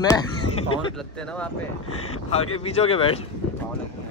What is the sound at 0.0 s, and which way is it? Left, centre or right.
Speech, centre.